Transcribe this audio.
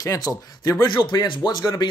canceled. The original plans was going to be